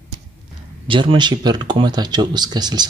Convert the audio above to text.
ጀርመን ሼፐርድ ቁመታቸው እስከ 60